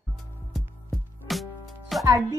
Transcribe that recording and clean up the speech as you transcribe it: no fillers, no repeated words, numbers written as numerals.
So at the